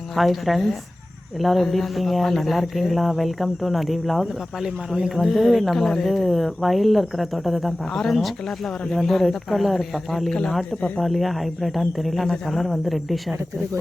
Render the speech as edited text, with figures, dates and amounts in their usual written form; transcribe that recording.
Hi friends, எல்லோரும் எப்படி இருக்கீங்க? நல்லா இருக்கீங்களா? Welcome to Nathi vlog. இன்றைக்கி வந்து நம்ம வந்து வயலில் இருக்கிற தோட்டத்தை தான் பார்க்க போகிறோம். இது வந்து ரெட் கலர் பப்பாளி, நாட்டு பப்பாளியா ஹைப்ரிட்டான்னு தெரியல, ஆனால் கலர் வந்து ரெட்டிஷாக இருக்குது.